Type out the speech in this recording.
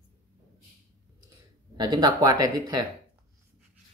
Rồi chúng ta qua trang tiếp theo.